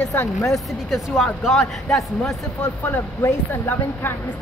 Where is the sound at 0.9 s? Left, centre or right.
Centre.